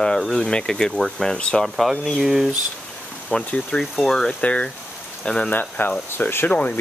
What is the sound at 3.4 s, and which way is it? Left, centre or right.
Speech, left.